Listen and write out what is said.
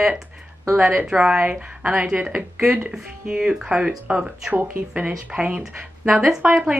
Let it dry, and I did a good few coats of chalky finish paint. Now this fireplace